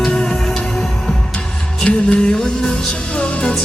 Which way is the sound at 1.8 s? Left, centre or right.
Left.